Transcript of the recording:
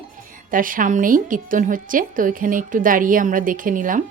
তার সামনেই কীর্তন হচ্ছে, তো এখানে একটু দাঁড়িয়ে আমরা দেখে নিলাম।